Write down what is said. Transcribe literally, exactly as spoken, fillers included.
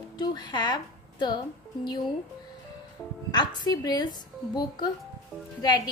To have the new Oxybridge book ready.